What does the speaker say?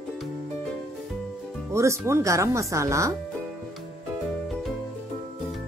1 spoon garam masala.